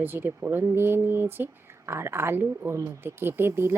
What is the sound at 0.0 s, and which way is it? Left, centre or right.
Speech, right.